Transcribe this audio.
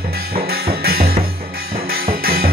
(no speech)